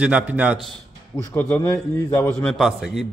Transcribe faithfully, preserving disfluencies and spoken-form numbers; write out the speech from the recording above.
Napinacz uszkodzony i założymy pasek. I